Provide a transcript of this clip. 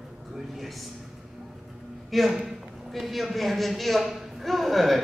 Good, yes. Heel. Good heel, Bandit, heel. Good.